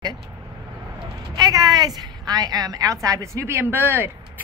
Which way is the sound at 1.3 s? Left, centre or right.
Right.